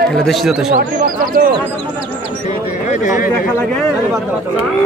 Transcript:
দেশি জাতের সব।